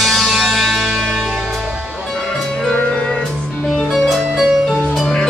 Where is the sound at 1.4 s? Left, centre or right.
Centre.